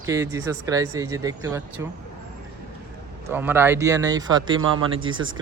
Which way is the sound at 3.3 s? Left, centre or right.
Centre.